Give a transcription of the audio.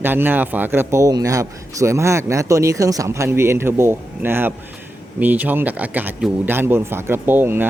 ด้านหน้าฝากระโปรงนะครับ สวยมากนะ ตัวนี้เครื่อง 3,000 VN Turbo นะครับ มีช่องดักอากาศอยู่ด้านบนฝากระโปรงนะ